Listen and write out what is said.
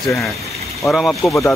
हैं। और हम आपको बता।